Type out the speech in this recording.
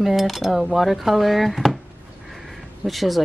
Smith watercolor, which is